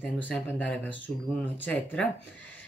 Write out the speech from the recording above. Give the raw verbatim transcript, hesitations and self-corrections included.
Tendo sempre ad andare verso l'uno, eccetera.